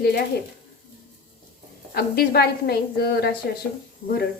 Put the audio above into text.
आहेत, अगदीच बारीक नाही, जर अशी अशी भरड.